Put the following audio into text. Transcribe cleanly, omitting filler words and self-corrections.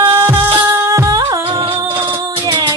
Yeah.